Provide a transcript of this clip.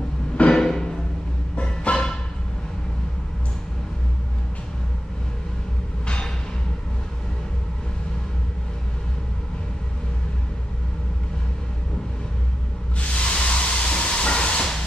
(no speech)